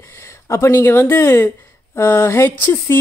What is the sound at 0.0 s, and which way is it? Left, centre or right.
A woman's voice, left.